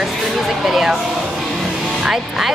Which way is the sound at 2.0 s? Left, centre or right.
Centre.